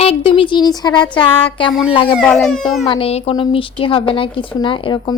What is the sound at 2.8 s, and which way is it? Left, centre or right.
A woman's voice, left.